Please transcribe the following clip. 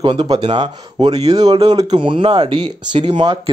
வந்து பார்த்தீங்கன்னா ஒரு 20 வருடங்களுக்கு முன்னாடி சினிமா.